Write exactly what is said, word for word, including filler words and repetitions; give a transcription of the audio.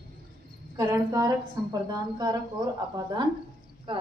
करण कारक, संप्रदान कारक और अपादान।